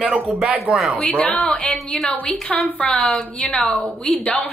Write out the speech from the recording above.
Medical backgrounds, bro. We don't, and you know, we come from, you know, we don't